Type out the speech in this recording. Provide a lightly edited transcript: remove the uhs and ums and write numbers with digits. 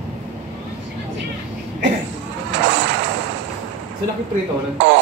So, nakiprito.